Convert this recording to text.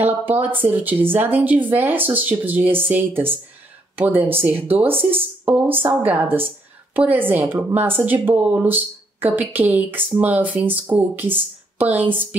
Ela pode ser utilizada em diversos tipos de receitas, podendo ser doces ou salgadas. Por exemplo, massa de bolos, cupcakes, muffins, cookies, pães,